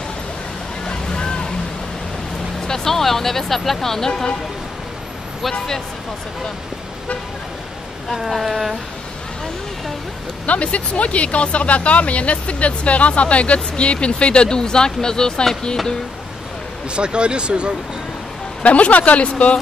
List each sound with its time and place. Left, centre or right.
0.8 s boat: left
2.6 s speech: centre
8.1 s speech: centre
10.4 s speech: left; by 15.4 s centre
16.9 s speech: right
18.6 s speech: left